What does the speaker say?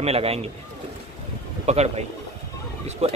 में लगाएंगे। पकड़ भाई इसको।